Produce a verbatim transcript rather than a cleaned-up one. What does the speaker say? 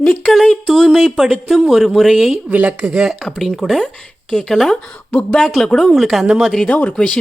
நிக்கலை தூய்மைப்படுத்தும் ஒரு முறையை விளக்குக அப்படின்னு கூட கேட்கலாம். புக் பேக்கில் கூட உங்களுக்கு அந்த மாதிரி தான் ஒரு கொஷின்.